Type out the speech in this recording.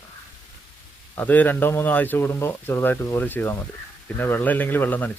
അത് 2-3 ആഴ്ച കൂടുമ്പോൾ ചെറുതായിട്ട് ഇതുപോലെ ചെയ്താൽ മതി. പിന്നെ വെള്ളം ഇല്ലെങ്കിൽ വെള്ളം നനച്ചു.